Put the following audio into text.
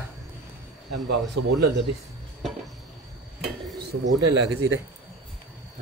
Em vào số 4 lần lượt đi. Số 4 đây là cái gì đây?